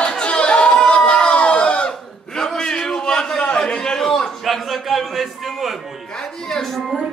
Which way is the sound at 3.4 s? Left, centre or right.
Left.